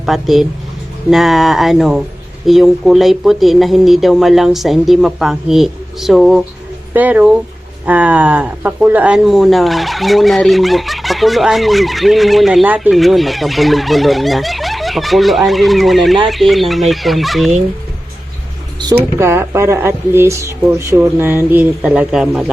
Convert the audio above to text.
Kapatid na ano, yung kulay puti na hindi daw malangsa, hindi mapanghi. So, pero pakuluan rin muna natin yun, nagkabulol-bulol na. Pakuluan rin muna natin ng may konting suka para at least for sure na hindi talaga malangsa.